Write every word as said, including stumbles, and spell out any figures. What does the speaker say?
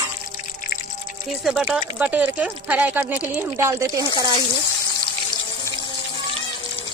फिर से बटर बटेर के फ्राई करने के लिए हम डाल देते हैं कढ़ाई में।